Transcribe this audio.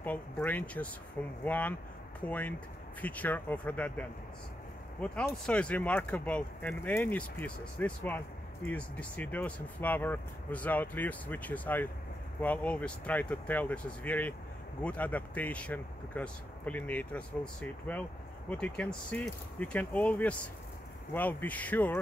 Branches from one point feature of rhododendrons. What also is remarkable in many species, this one is deciduous and flower without leaves, which is I well always try to tell this is very good adaptation because pollinators will see it well. What you can see, you can always well be sure.